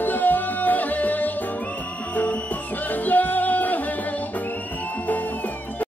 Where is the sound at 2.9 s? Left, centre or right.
Left.